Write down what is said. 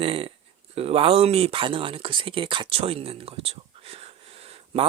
그 마음이 반응하는 그 세계에 갇혀 있는 거죠.